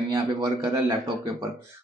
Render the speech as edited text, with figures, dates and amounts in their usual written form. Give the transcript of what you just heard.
यहाँ पे वर्क कर रहा है लैपटॉप के ऊपर।